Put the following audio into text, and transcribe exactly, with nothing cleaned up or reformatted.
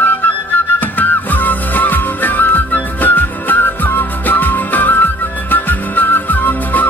(no speech)